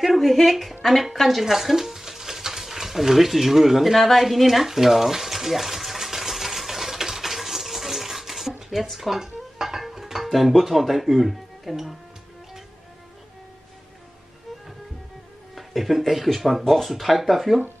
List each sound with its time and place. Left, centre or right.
0.0 s speech: centre
0.8 s a sound: centre
8.8 s music: centre
10.2 s a sound: centre
10.6 s speech: centre
15.5 s speech: centre